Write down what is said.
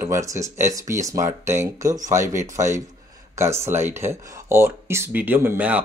Versus HP Smart Tank 585 का slide है। और इस वीडियो में मैं।